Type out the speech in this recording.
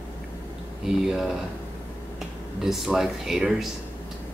He dislikes haters.